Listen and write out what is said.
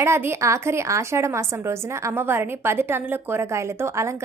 ఏడాది ఆఖరి ఆషాఢ మాసం రోజున అమ్మవారిని 10 టన్నుల కూరగాయలతో.